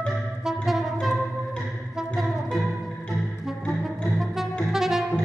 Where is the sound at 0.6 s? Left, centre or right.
Centre.